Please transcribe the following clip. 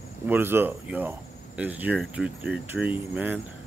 What is up, y'all? It's Jerry 333, man.